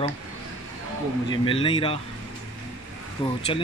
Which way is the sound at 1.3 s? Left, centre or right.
Centre.